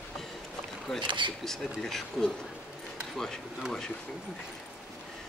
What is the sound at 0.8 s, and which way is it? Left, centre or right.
A man's voice, centre.